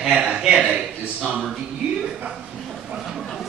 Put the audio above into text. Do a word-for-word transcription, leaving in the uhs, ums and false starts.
Had a headache this summer, do you?